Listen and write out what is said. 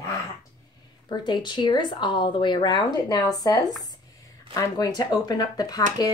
That. Birthday cheers all the way around, it now says. I'm going to open up the package.